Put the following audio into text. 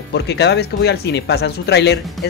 Porque cada vez que voy al cine pasan su tráiler, es